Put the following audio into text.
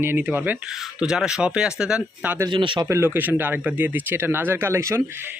নিয়ে নিতে পারবেন। তো যারা শপে আসতে চান তাদের জন্য শপের লোকেশনটা আরেকবার দিয়ে দিচ্ছি। এটা নাজার কালেকশন।